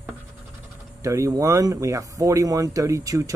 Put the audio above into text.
31. We got 41, 32.